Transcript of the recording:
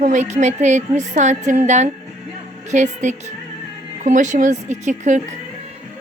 Ama 2 metre 70 santimden kestik. Kumaşımız 2,40.